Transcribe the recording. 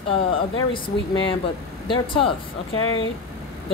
A very sweet man, but they're tough, okay?